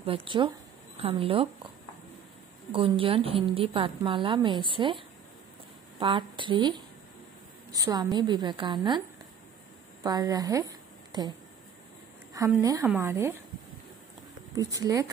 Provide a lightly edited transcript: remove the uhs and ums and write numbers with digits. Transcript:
बच्चों, हम लोग गुंजन हिंदी पाठमाला में से पार्ट 3 स्वामी विवेकानंद पढ़ रहे थे। हमने हमारे पिछले।